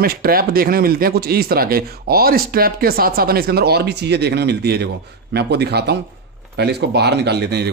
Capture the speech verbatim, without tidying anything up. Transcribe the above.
हमें स्ट्रैप देखने को मिलते हैं कुछ इस तरह के, और इस स्ट्रैप के साथ साथ हमें इसके अंदर और भी चीजें देखने को मिलती है। देखो मैं आपको दिखाता हूँ, पहले इसको बाहर निकाल लेते हैं।